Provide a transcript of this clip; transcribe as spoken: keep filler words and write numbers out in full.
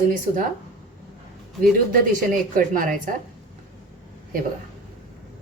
सुद्धा विरुद्ध दिशेने एक कट मारायचा. हे बघा.